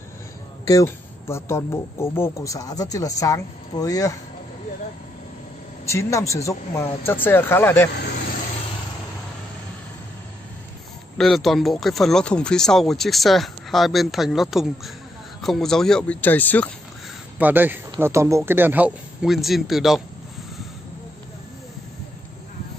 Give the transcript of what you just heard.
Kêu và toàn bộ cổ bô cổ xả rất là sáng với 9 năm sử dụng mà chất xe khá là đẹp. Đây là toàn bộ cái phần lót thùng phía sau của chiếc xe, hai bên thành lót thùng không có dấu hiệu bị trầy xước. Và đây là toàn bộ cái đèn hậu nguyên zin từ đầu.